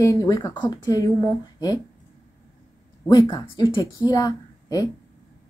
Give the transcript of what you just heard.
Weka cocktail humo, eh? Weka sijui tequila, eh?